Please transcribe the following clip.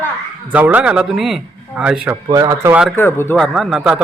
जवळा घाला तुम्ही. आज शपथ, आजचा वार का बुधवार ना? ना तर आता.